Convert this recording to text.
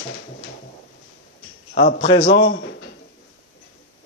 À présent,